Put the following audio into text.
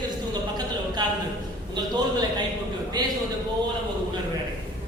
கிறிஸ்து உங்க பக்கத்துல உட்கார்ந்து உங்கள் தோள் மேல கை போட்டு பேசுவது போல ஒரு உணர்வு.